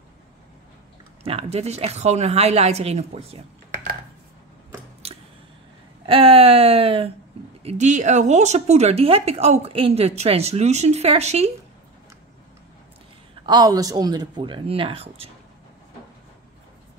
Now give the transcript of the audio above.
Nou, dit is echt gewoon een highlighter in een potje. Die roze poeder, die heb ik ook in de translucent versie. Alles onder de poeder. Nou goed.